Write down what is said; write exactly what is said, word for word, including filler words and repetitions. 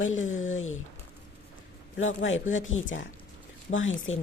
ไว้เลย ล็อกไว้เพื่อที่จะ บ่ให้เส้น